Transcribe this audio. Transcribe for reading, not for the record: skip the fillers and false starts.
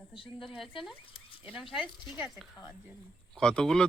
কত সুন্দর হয়েছে না? এরকম সাইজ ঠিক আছে খাওয়ার জন্য। কতগুলো?